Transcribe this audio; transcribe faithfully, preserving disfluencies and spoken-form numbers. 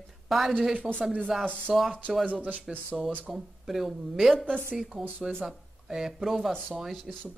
Pare de responsabilizar a sorte ou as outras pessoas. Comprometa-se com suas é, provações e superações.